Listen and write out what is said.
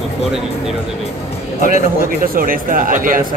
Confort en el interior del vehículo. Háblanos un poquito sobre esta alianza.